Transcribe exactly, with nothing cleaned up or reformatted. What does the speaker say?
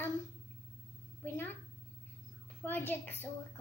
Um, we're not Project Zorgo.